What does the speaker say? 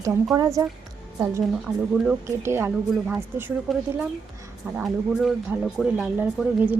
দম করা যাক। তার জন্য আলুগুলো কেটে আলুগুলো ভাজতে শুরু করে দিলাম। আর আলুগুলো ভালো করে লাল লাল করে ভেজে।